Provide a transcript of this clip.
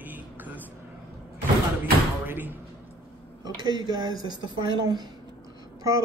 Eat because I'm kind of eating already. Okay, you guys, that's the final product.